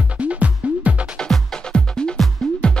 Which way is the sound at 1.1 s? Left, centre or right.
Centre.